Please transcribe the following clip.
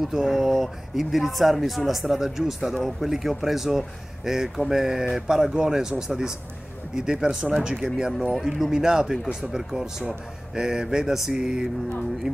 Indirizzarmi sulla strada giusta, o quelli che ho preso come paragone sono stati dei personaggi che mi hanno illuminato in questo percorso, vedasi in